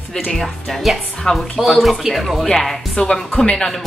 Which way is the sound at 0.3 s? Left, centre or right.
Centre.